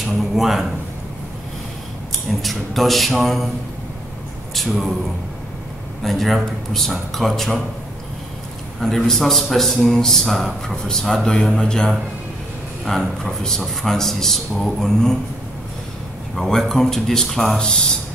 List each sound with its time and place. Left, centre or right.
0.0 s a sound: centre
2.2 s a man's voice: centre
4.6 s a man's voice: centre
6.0 s a man's voice: centre
8.8 s a man's voice: centre
16.3 s a man's voice: centre